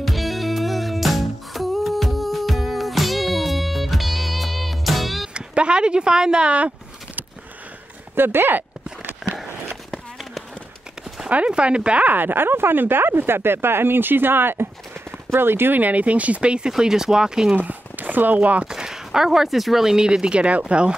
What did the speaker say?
But how did you find the bit? I don't know. I didn't find it bad. I don't find it bad with that bit, but she's not really doing anything. She's basically just walking, slow walk. Our horses really needed to get out though.